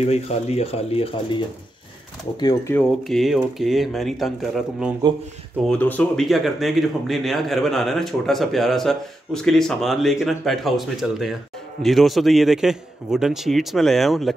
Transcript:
भाई खाली है, खाली है, खाली है। Okay okay okay okay, मैं नहीं तंग कर रहा तुम लोगों को। तो दोस्तों अभी क्या करते हैं कि जो हमने नया घर बनाना है ना, छोटा सा प्यारा सा, उसके लिए सामान लेके ना पेट हाउस में चलते हैं। जी दोस्तों तो ये देखें वुडन शीट्स मैं ले आया हूँ।